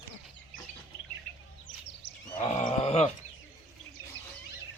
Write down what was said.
હા.